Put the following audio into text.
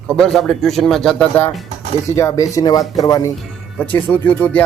ખબર છે, આપણે ટ્યુશનમાં જતા હતા, બેસી જા, બેસીને વાત કરવાની. પછી શું થયું હતું ત્યાં?